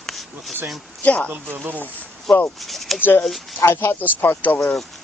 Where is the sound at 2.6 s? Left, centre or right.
Centre.